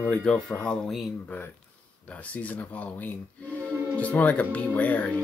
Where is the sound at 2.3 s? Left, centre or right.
Left.